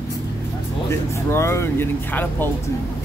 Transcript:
Getting thrown, getting catapulted.